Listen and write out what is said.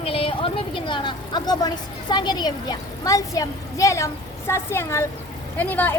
ഓർമ്മിപ്പിക്കുന്നതാണ് aquaponics സാങ്കേതിക വിദ്യ. മത്സ്യം, ജലം, സസ്യങ്ങൾ എന്നിവ.